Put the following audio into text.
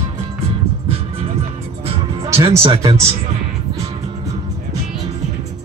10 seconds.